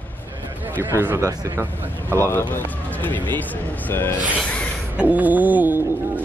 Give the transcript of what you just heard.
Do you approve of that sticker? I love it. Well, it's gonna be me soon, so. Ooh.